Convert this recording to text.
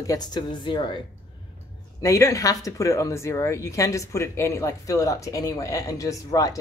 It gets to the zero. Now you don't have to put it on the zero. You can just put it any, like fill it up to anywhere and just write